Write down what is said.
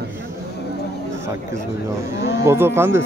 8 million. Bozor qanday?